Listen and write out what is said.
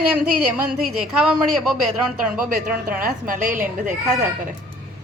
એમ થઈ જાય, મન થઈ જાય, ખાવા મળીએ. બબે ત્રણ ત્રણ, બબે ત્રણ ત્રણ હાથમાં લઈ લઈને બધા ખાધા કરે.